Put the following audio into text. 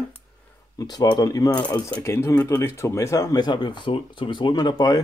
Und zwar dann immer als Ergänzung natürlich zum Messer. Messer habe ich sowieso immer dabei.